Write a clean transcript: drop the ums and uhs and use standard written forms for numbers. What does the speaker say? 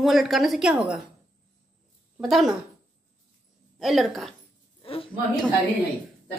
मुँह लटकाने से क्या होगा बताओ ना। ए लड़का। मम्मी घरे है।